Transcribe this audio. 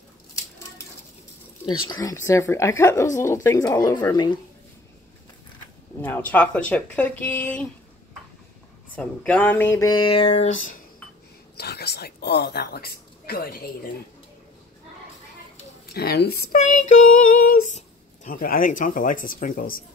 There's crumbs everywhere. I got those little things all over me. Now, chocolate chip cookie. Some gummy bears. Tonka's like, oh, that looks good, Hayden. And sprinkles. Tonka, I think Tonka likes the sprinkles.